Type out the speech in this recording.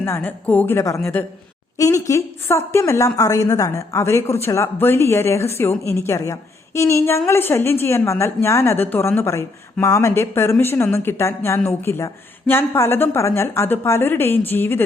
എന്നാണ് കോകില പറഞ്ഞത്. എനിക്ക് സത്യമെല്ലാം അറിയുന്നതാണ്. അവരെക്കുറിച്ചുള്ള വലിയ രഹസ്യവും എനിക്കറിയാം. ഇനി ഞങ്ങളെ ശല്യം ചെയ്യാൻ വന്നാൽ ഞാനത് തുറന്നു പറയും. മാമന്റെ പെർമിഷൻ ഒന്നും കിട്ടാൻ ഞാൻ നോക്കില്ല. ഞാൻ പലതും പറഞ്ഞാൽ അത് പലരുടെയും ജീവിത.